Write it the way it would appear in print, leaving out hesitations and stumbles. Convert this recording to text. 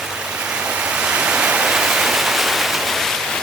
(no speech)